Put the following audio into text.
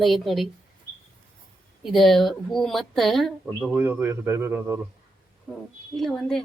ಆಗೈತೆ ನೋಡಿ ಇದು ಹೂ. ಮತ್ತು ಒಂದು ಹೂವಿನ ಒಂದು ಎಷ್ಟು ಬೇರೆ ಬೇರೆ ಕಾಣ್ತಾವಲ್ಲ. ಇಲ್ಲ, ಒಂದೇ.